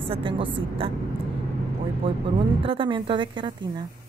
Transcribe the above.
Tengo cita. Hoy voy por un tratamiento de queratina.